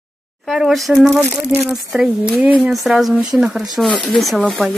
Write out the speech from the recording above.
Хорошее новогоднее настроение. Сразу мужчина хорошо, весело поет.